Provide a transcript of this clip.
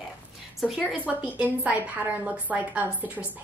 So here is what the inside pattern looks like of Citrus.